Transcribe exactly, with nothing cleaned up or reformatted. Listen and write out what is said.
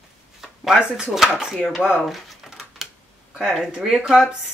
Why is the Two of Cups here? Whoa. Okay, Three of Cups.